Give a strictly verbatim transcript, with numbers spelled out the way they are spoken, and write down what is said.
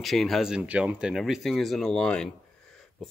Chain hasn't jumped and everything is in a line.